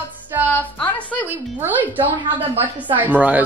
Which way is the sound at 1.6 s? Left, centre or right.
Right.